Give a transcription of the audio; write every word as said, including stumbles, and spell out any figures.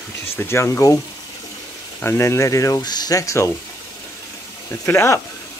which is the jungle, and then let it all settle. Then fill it up.